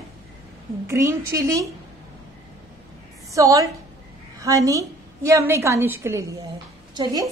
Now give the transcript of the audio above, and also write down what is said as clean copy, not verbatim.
Green chilli, salt, Honey, ये हमने garnish के लिए लिया है। चलिए।